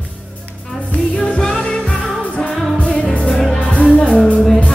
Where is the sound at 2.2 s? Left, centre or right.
Left.